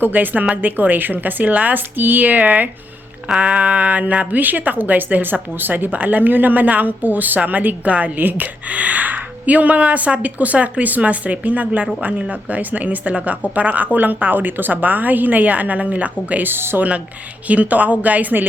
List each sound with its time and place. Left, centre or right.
0.0 s speech: right
16.5 s speech: right
17.5 s speech: right